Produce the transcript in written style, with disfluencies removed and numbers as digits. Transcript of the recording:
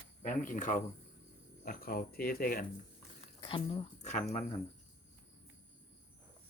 แม่นกินข้าว เอาข้าวเทใส่อัน ขันอยู่ ขันมันหั่น